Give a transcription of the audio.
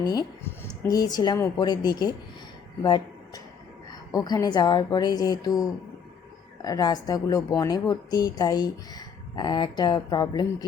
নিয়ে গিয়েছিলাম উপরের দিকে। বাট ওখানে যাওয়ার পরে যেহেতু রাস্তাগুলো বনে ভর্তি, তাই একটা প্রবলেম।